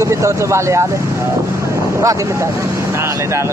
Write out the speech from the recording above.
Kita coba lihat deh. Wah, kita. Nah, lihat.